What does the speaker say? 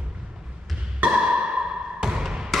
(no speech)